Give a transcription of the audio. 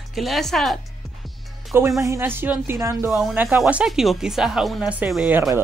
Que le da esa como imaginación tirando a una Kawasaki o quizás a una CBR.